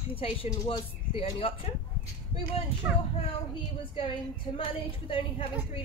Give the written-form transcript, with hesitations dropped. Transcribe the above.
Amputation was the only option. We weren't sure how he was going to manage with only having three.